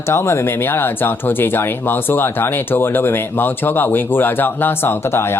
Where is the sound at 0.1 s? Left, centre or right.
Left.